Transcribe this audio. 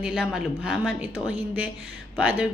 Nila, malubha man ito o hindi. Father.